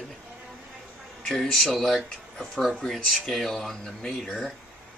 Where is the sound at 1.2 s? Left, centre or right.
Centre.